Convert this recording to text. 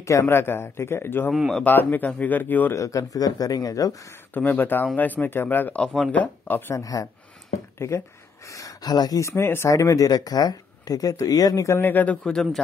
Camera का है, ठीक है, जो हम बाद में कॉन्फ़िगर की ओर कॉन्फ़िगर करेंगे जब, तो मैं बताऊंगा। इसमें camera off on का ऑप्शन है, ठीक है, हालांकि इसमें साइड में दे रखा है, ठीक है। तो एयर निकलने का तो खुद हम।